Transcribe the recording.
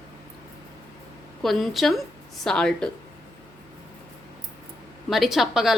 కొంచెం సాల్ట్, మరి చప్పగా.